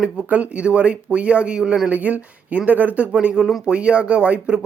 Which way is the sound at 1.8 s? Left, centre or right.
Right.